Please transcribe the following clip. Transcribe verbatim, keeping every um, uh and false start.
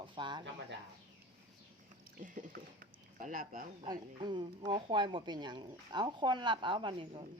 ฟ้า ธรรมดา ก็รับเอา อันอืมงอควายบ่เป็นหยังเอาคนรับเอาบัดนี้โลด